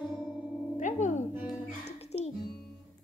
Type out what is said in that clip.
Bravo! Duktig!